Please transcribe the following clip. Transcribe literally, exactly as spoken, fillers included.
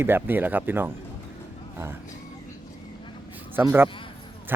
แบบนี้แหละครับพี่น้อง อ่า สำหรับ